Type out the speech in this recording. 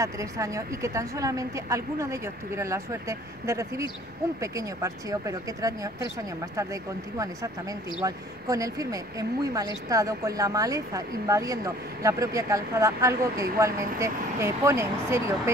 3 años y que tan solamente algunos de ellos tuvieron la suerte de recibir un pequeño parcheo, pero que 3 años más tarde continúan exactamente igual, con el firme en muy mal estado, con la maleza invadiendo la propia calzada, algo que igualmente pone en serio